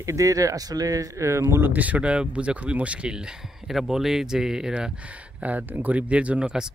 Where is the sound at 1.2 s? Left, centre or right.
Right.